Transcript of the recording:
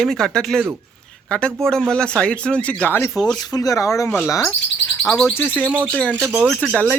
ఏమీ కట్టట్లేదు. కట్టకపోవడం వల్ల సైడ్స్ నుంచి గాలి ఫోర్స్ఫుల్గా రావడం వల్ల అవి వచ్చేసి ఏమవుతాయి అంటే బర్డ్స్ డల్.